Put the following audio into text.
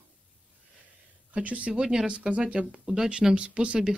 Хочу сегодня рассказать об удачном способе